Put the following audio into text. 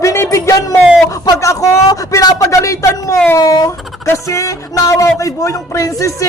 Binibigyan mo. Pag ako, pinapagalitan mo. Kasi naawa ko kay Boyong Princess.